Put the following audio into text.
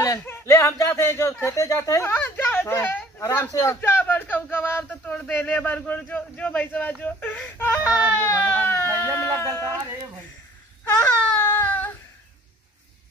ले हम जाते हैं, जो खेते जाते हैं। हाँ, जा, जा। आराम से। जा बड़कऊ कबाब तो तोड़ दे ले बरगुड़, जो, जो भैंसवा जो। भैया में लग गल का रे भाई। हाँ।